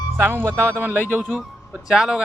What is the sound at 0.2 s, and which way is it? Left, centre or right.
Speech, right.